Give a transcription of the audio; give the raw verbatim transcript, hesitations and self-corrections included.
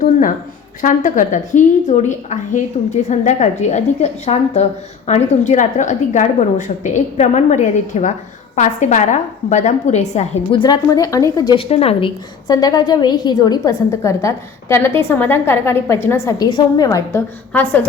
तंतूंना शांत करतात. ही जोडी आहे तुमची संध्याकाळची अधिक शांत आणि तुमची रात्र अधिक गाढ बनवू शकते. एक प्रमाण मर्यादित ठेवा. पाच ते बारा बदाम पुरेसे आहेत. गुजरातमध्ये अनेक ज्येष्ठ नागरिक संध्याकाळच्या वेळी ही जोडी पसंत करतात. त्यांना ते समाधानकारक आणि पचनासाठी सौम्य वाटतं. हा सगळा.